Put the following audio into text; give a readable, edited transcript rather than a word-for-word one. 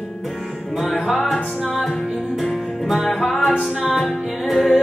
My heart's not in it, my heart's not in it.